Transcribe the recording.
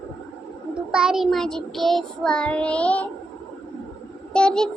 दुपारी माझे केस वाळले तरी.